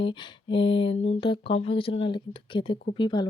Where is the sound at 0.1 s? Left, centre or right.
Left.